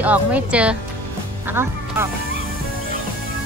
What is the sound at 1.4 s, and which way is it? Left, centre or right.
Speech, centre.